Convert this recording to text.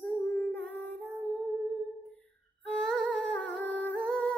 सुन्दरम्।